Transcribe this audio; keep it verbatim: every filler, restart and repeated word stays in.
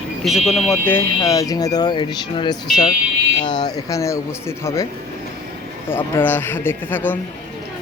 কিছুক্ষণের মধ্যে Jhenaidah additional SP sir এখানে উপস্থিত হবে। তো আপনারা দেখতে থাকুন।